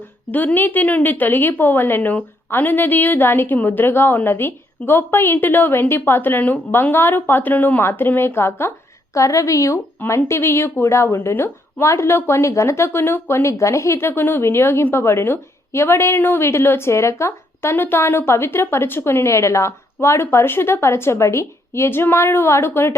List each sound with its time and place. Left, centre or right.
0.3 s a woman's voice: left
14.1 s a woman's voice: left